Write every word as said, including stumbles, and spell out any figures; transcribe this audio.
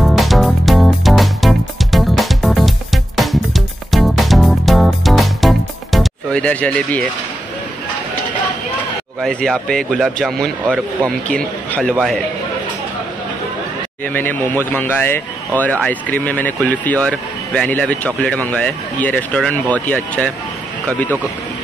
तो इधर जलेबी है। तो गाइस यहाँ पे गुलाब जामुन और पम्पकिन हलवा है। ये मैंने मोमोज़ मंगाए है और आइसक्रीम में मैंने कुल्फ़ी और vanilla with chocolate मंगाया है। ये रेस्टोरेंट बहुत ही अच्छा है, कभी तो।